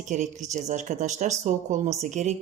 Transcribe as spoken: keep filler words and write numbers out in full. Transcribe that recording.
Şeker ekleyeceğiz arkadaşlar. Soğuk olması gerekiyor.